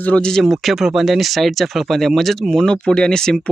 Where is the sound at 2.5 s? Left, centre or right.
Centre.